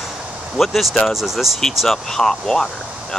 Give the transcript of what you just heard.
What this does is this heats up hot water.